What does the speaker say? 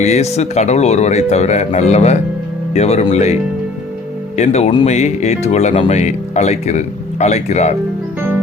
இயேசு கடவுள் ஒருவரை தவிர நல்லவர் எவரும் இல்லை என்ற உண்மையை ஏற்றுக்கொள்ள நம்மை அழைக்கிறார்.